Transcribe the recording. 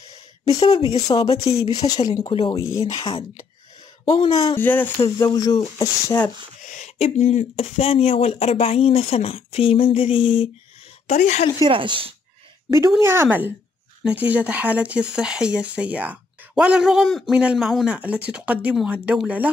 بسبب إصابته بفشل كلوي حاد. وهنا جلس الزوج الشاب ابن 42 سنة في منزله طريح الفراش بدون عمل نتيجة حالته الصحية السيئة، وعلى الرغم من المعونة التي تقدمها الدولة له.